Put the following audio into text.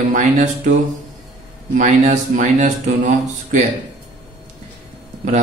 -2 minus -2 no square.